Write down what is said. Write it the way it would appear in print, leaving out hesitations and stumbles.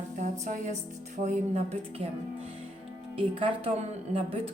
Co jest Twoim nabytkiem? I kartą nabytku.